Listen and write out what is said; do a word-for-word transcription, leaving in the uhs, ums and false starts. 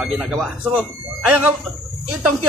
Ginagawa. So, ayan, itong